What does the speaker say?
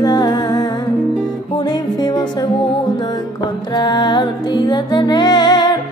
Un ínfimo segundo encontrarte y detener.